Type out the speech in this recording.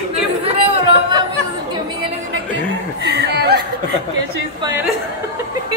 Es una broma, amigos, el tío Miguel es una cara. Qué chispa eres.